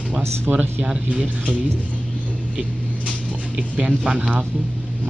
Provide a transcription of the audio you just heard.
Was vorig jaar hier geweest. Ik ben van HAVO.